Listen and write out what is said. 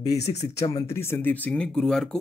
Basic शिक्षा मंत्री संदीप सिंह ने गुरुवार को।